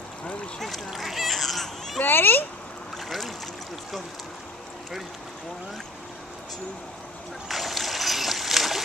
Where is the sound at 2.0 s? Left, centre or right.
Left.